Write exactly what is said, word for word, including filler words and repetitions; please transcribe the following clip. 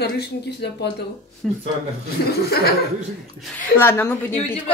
Рыженький сюда падал. Специально. Ладно, мы будем пить.